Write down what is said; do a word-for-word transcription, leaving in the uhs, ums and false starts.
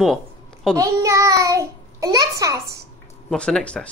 More. Hold on. And uh, next test. What's the next test?